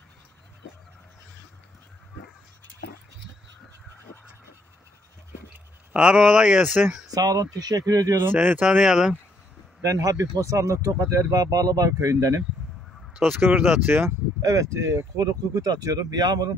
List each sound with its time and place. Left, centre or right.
5.9 s speech: centre
7.1 s speech: right
8.2 s speech: right
8.6 s speech: centre
9.8 s speech: right
13.4 s speech: right
14.4 s speech: right
15.1 s speech: right